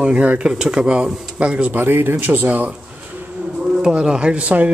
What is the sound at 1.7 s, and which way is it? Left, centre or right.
Speech, right.